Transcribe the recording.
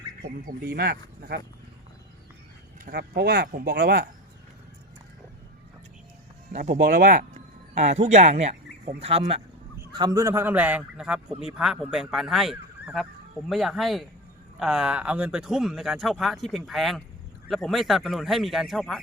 ผมดีมากนะครับ เพราะว่าผมบอกแล้วว่า นะผมบอกแล้วว่า ทุกอย่างเนี่ยผมทำอ่ะ ทำด้วยน้ำพักน้ำแรงนะครับ ผมมีพระผมแบ่งปันให้นะครับ ผมไม่อยากให้ เอาเงินไปทุ่มในการเช่าพระที่แพงๆและผมไม่สนับสนุนให้มีการเช่าพระ